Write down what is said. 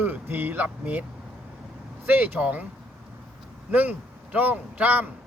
อที่ลับมีด เซ่ฉอง หนึ่ง สอง สาม